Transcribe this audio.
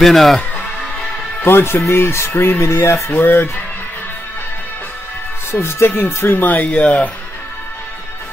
Been a bunch of me screaming the F word. So I was digging through my